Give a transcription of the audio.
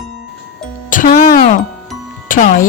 ঠ, ঠয়ে।